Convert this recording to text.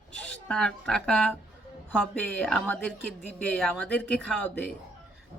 তার টাকা হবে, আমাদেরকে দিবে, আমাদেরকে খাওয়াবে।